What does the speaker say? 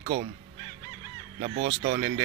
Com na Boston and